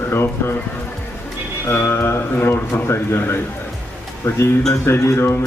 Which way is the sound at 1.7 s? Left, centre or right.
Left.